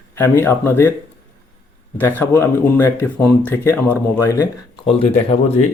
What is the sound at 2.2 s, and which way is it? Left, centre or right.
Speech, centre.